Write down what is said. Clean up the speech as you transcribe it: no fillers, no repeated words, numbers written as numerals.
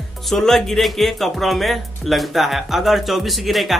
16 गिरे के कपड़ों में लगता है। अगर 24 गिरे का।